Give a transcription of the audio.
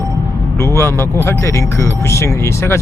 로어암하고 활대 링크, 부싱 이 세 가지.